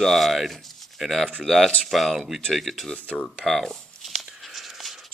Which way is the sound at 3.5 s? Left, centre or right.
Centre.